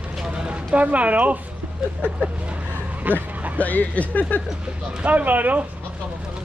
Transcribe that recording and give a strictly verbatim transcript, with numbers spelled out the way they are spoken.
Don't run off. Don't run off.